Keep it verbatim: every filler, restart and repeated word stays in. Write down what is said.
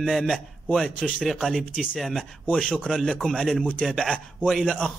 أمامه وتشرق الابتسامة. وشكرا لكم على المتابعة، وإلى آخر.